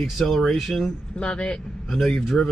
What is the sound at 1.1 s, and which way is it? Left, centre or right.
Speech, left.